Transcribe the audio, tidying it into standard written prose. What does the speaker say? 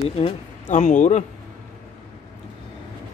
Amura.